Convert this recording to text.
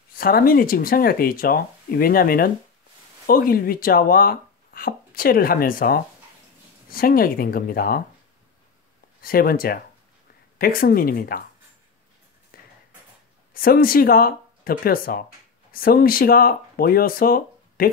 사람인이 지금 생략되어 있죠. 왜냐하면은 어길위자와 합체를 하면서 생략이 된 겁니다. 세 번째, 백성민입니다. 성씨가 덮여서 성씨가 모여서.